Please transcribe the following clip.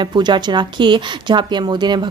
पूजा अर्चना की, जहां पीएम मोदी ने।